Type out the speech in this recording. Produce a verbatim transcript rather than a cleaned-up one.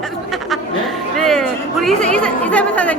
네, 우리 이사, 이사, 이사배 사장님.